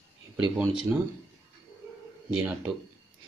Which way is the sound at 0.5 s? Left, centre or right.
Centre.